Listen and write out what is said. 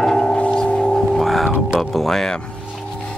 Wow, ba-blam.